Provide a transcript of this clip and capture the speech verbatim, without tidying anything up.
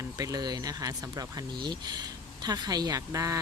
ไปเลยนะคะสำหรับคันนี้ ถ้าใครอยากได้